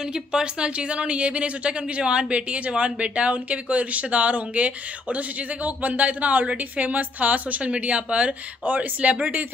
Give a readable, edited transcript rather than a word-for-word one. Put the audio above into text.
उनकी पर्सनल चीज़ है, उन्होंने ये भी नहीं सोचा कि उनकी जवान बेटी है, जवान बेटा है, उनके भी कोई रिश्तेदार होंगे। और दूसरी चीज़ है कि वो बंदा इतना ऑलरेडी फेमस था सोशल मीडिया पर और सेलिब्रिटी।